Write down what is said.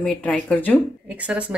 તમે ટ્રાય કરજો. એક સરસ.